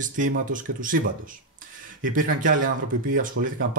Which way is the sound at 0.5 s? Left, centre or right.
Right.